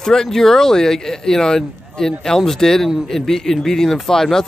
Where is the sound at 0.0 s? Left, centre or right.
Centre.